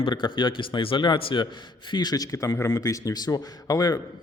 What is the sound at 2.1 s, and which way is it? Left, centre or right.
A man's voice, left.